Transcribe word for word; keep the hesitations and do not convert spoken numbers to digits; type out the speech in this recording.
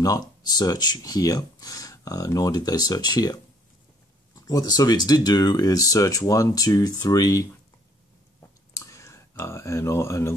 Not search here, uh, nor did they search here. What the Soviets did do is search one, two, three, uh, and, and a